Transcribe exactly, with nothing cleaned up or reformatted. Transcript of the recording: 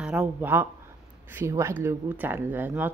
روعه، فيه واحد le goût تاع ال noix.